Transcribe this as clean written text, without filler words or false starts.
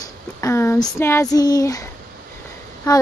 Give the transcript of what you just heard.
Snazzy. Oh,